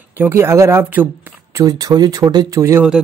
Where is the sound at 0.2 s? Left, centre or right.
Right.